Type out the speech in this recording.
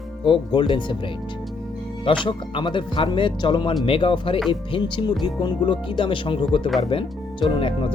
ও golden Sebright. দর্শক, আমাদের ফার্মে চলমান মেগা অফারে এই ফেন্সি মুরগি কোনগুলো কী দামে সংগ্রহ করতে পারবেন, চলুন এক নজর।